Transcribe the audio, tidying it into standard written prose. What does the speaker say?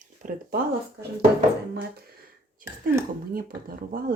Придбала, скажімо так, цей мед. Частинку мені подарували.